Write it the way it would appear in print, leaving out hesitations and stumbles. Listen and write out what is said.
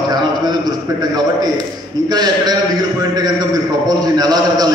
Channels మీద దృష్టి పెట్టాం కాబట్టి ఇంకా ఎక్కడైనా మిగిలిపోయి ఉంటే కనుక మీరు ప్రపోజల్స్ ఈ నెలాఖరికల్లా.